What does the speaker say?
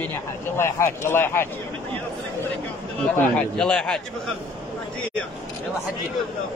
يا حاج، يلا يا حاج، يلا يا حاج، يلا يا حاج، يلا يا حاج، يلا حجي.